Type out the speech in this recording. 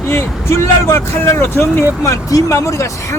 이 줄날과 칼날로 정리해보면 뒷마무리가.